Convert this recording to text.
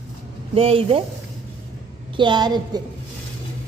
ദേ ഇത് ക്യാരറ്റ്.